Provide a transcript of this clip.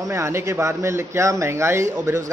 में आने के बाद में क्या महंगाई और बेरोजगारी।